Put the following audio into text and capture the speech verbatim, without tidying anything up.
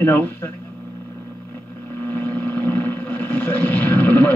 You know, setting up. But the moment.